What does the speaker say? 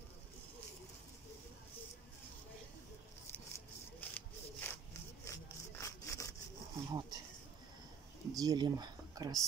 Вот. Делим красавицу.